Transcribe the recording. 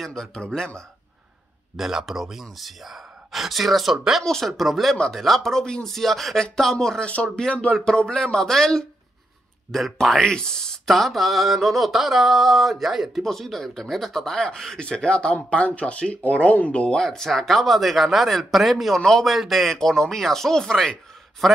El problema de la provincia. Si resolvemos el problema de la provincia, estamos resolviendo el problema del país. Tata, no, no, tara. Ya, y el tipo sí te mete esta talla y se queda tan pancho así, orondo. Se acaba de ganar el premio Nobel de Economía. ¡Sufre!